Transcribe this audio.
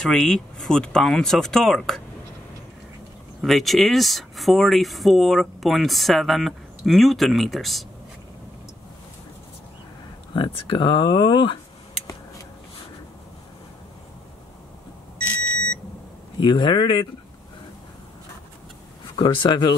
3 foot-pounds of torque, which is 44.7 Newton meters. Let's go. You heard it. Of course, I will